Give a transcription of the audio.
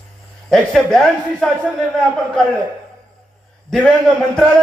182 शासन निर्णय आपण काढले. दिव्यांग मंत्रालय.